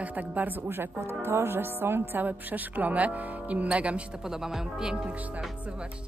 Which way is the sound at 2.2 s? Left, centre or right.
Right.